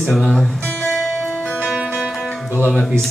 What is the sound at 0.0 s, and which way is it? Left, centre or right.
Speech, centre.